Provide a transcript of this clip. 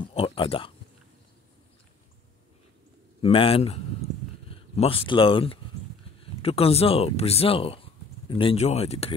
Or other. Man must learn to conserve, preserve, and enjoy the